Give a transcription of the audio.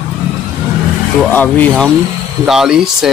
तो अभी हम गाड़ी से।